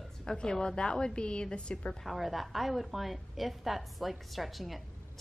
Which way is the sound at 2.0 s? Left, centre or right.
Centre.